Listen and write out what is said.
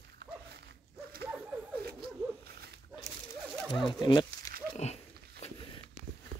Cái mít.